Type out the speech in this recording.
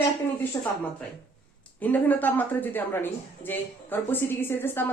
একটা নির্দিষ্ট তাপমাত্রায়, ভিন্ন ভিন্ন তাপমাত্রায় যদি আমরা নিই, যে ধরো 25 ডিগ্রি সেলসিয়াস।